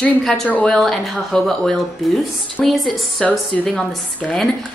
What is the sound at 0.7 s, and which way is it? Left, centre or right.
A woman's voice, centre.